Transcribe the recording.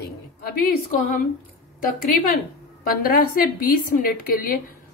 अभी इसको हम तकरीबन 15 से 20 मिनट के लिए।